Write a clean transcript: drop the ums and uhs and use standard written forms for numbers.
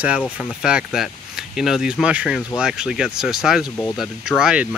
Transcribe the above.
Saddle from the fact that, you know, these mushrooms will actually get so sizable that a dryad